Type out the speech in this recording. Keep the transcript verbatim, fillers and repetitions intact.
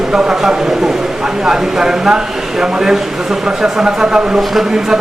सुद्धा प्रकार होतो आणि अधिकाऱ्यांना त्यामध्ये जसं प्रशासनाचा लोकप्रतिनिधींचा.